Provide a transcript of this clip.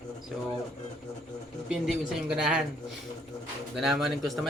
So depende unsa yung ganahan. Ganahan man ning customized.